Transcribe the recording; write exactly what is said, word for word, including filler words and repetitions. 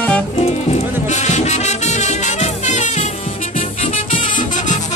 (no speech)